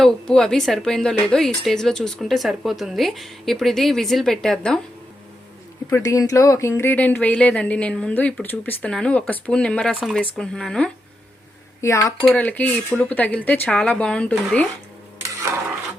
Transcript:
ఉప్పు అవి సరిపోయిందో లేదో ఈ స్టేజ్లో చూసుకుంటే సరిపోతుంది. ఇప్పుడు ఇది విజిల్ పెట్టేద్దాం. ఇప్పుడు దీంట్లో ఒక ఇంగ్రీడియంట్ వేయలేదండి నేను ముందు, ఇప్పుడు చూపిస్తున్నాను. ఒక స్పూన్ నిమ్మరసం వేసుకుంటున్నాను. ఈ ఆకుకూరలకి ఈ పులుపు తగిలితే చాలా బాగుంటుంది.